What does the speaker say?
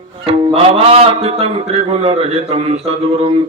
भावातीतं त्रिगुणरहितं सद्गुरुं.